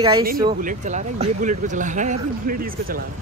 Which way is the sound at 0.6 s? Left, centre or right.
Right.